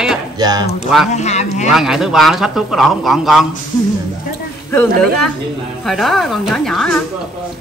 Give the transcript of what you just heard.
Dạ. Qua ngày thứ ba nó xách thuốc cái đỏ không còn con. Thương được á. Hồi đó còn nhỏ nhỏ á.